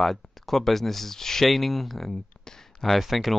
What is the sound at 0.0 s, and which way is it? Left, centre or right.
Speech, centre.